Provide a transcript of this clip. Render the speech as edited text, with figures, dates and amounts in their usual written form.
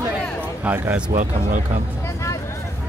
Hi guys, welcome, welcome.